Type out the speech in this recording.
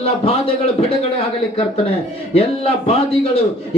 ಬಾಧೆಗಳು ಬಿಡುಗಡೆ ಆಗಲಿ ಕರ್ತನೆ. ಎಲ್ಲ ಬಾಧೆಗಳು.